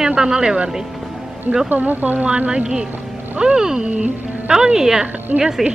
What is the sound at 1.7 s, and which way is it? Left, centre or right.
Speech, right.